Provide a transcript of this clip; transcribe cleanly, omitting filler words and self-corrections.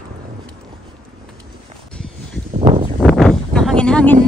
Mahangin-hangin.